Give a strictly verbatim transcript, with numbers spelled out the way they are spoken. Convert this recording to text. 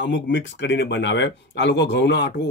અમુક મિક્સ કરીને બનાવે. આ લોકો ઘઉંનો આટો.